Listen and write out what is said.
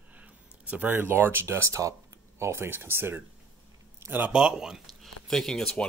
It's a very large desktop, all things considered. And I bought one, thinking it's what